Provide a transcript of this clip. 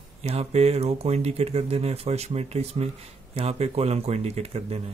यहाँ पे रो को इंडिकेट कर देना है फर्स्ट मैट्रिक्स में, यहाँ पे कॉलम को इंडिकेट कर देना है।